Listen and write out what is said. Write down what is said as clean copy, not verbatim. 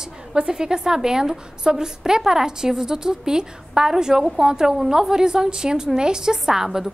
Você fica sabendo sobre os preparativos do Tupi para o jogo contra o Novorizontino neste sábado.